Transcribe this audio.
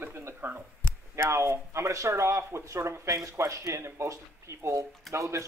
Within the kernel. Now, I'm going to start off with sort of a famous question, and most people know this.